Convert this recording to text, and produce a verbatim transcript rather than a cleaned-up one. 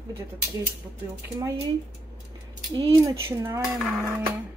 Где-то треть бутылки моей. И начинаем мы.